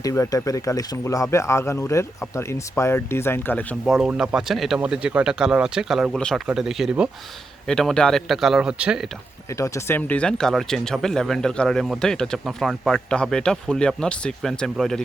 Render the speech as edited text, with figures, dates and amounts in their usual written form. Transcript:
Wire টাইপের এই কালেকশনগুলো হবে। আগানুরের আপনার inspired design collection, বড় ওড়না পাচ্ছেন। এটার মধ্যে যে কয়টা কালার আছে কালারগুলো শর্টকাটে দেখিয়ে দিব। এটার মধ্যে আরেকটা কালার হচ্ছে এটা, এটা হচ্ছে same design, colour change হবে ল্যাভেন্ডার কালারের মধ্যে। এটা হচ্ছে আপনার ফ্রন্ট পার্টটা হবে, এটা ফুললি আপনার সিকোয়েন্স এমব্রয়ডারি।